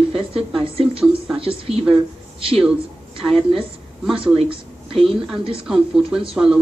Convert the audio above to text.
Manifested by symptoms such as fever, chills, tiredness, muscle aches, pain and discomfort when swallowing.